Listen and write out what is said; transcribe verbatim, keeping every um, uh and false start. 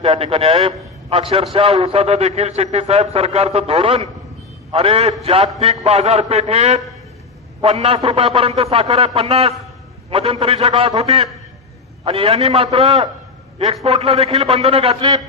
त्या ठिकाणी आहे. अक्षरशः ऊसाचं देखील शेट्टी साहेब सरकारचं धोरण, अरे जागतिक बाजारपेठेत पन्नास रुपयापर्यंत साखर आहे, पन्नास मध्यंतरीच्या काळात होती आणि यांनी मात्र एक्सपोर्टला देखील बंधनं घातली.